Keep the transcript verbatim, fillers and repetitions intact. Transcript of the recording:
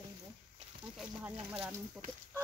Tribo. Ang kaibahan lang maraming puti.